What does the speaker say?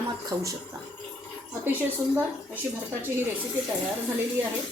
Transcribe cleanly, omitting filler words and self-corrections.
खाऊ शकता. अतिशय सुंदर अशी भरताची ही रेसिपी तयार झालेली आहे.